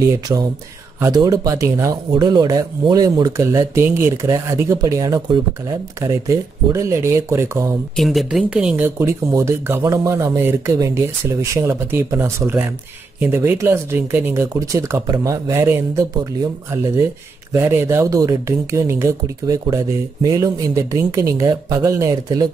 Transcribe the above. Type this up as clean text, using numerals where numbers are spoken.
வெளியேற்றும். அதோடு பார்த்தீங்கன்னா உடலோட மூளை முடுக்கல்ல தேங்கி இருக்கிற அதிகப்படியான கொழுப்புகளை கரைத்து உடல் எடையை குறைக்கும். இந்த ட்ரிங்கை நீங்கள் குடிக்கும்போது கவனமாக நாம இருக்க வேண்டிய சில விஷயங்களை பற்றி இப்போ நான் சொல்கிறேன். இந்த வெயிட் லாஸ் ட்ரிங்கை நீங்கள் குடிச்சதுக்கு அப்புறமா வேற எந்த பொருளையும் அல்லது வேற ஏதாவது ஒரு ட்ரிங்கையும் நீங்கள் குடிக்கவே கூடாது. மேலும் இந்த ட்ரிங்கை நீங்கள் பகல் நேரத்தில்